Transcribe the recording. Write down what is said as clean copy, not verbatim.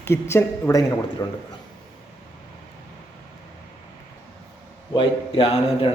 Kitchen ഇവിടെ ഇങ്ങനെ കൊടുത്തിട്ടുണ്ട്. വൈറ്റ് ഗ്രാനൈറ്റാണ്.